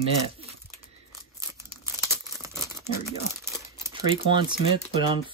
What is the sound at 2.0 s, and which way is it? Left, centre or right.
Crumpling, centre.